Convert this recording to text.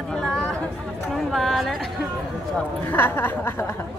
Di là, non vale.